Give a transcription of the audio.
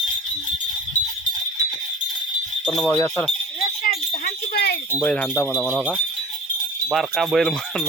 पण भाऊ या सर. बैल हाणता म्हणा म्हणा का बारका बैल.